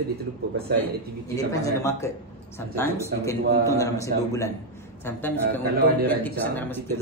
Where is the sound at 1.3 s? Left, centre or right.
Centre.